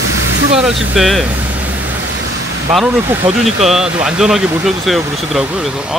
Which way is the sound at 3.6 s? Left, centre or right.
Centre.